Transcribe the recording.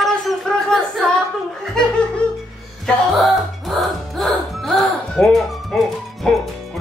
Parece um frango assado.